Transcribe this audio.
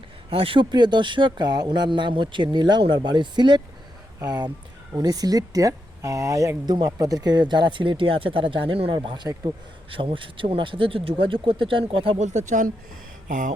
সুপ্রিয় দর্শক, ওনার নাম হচ্ছে নীলা, ওনার বাড়ি সিলেট। উনি সিলেটিয়া। একদম আপনাদেরকে যারা সিলেটে আছে তারা জানেন ওনার ভাষা একটু সমস্যা হচ্ছে। ওনার সাথে যদি যোগাযোগ করতে চান, কথা বলতে চান,